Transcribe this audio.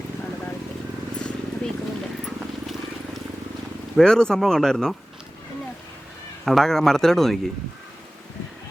ആണ് താഴത്തെ. അത് ഈക്കുന്നുണ്ട്. വേറൊരു സംഭവം കണ്ടായിരുന്നോ? പിന്നെ. അവിടെ മരത്തിലോട്ട് നോക്കി.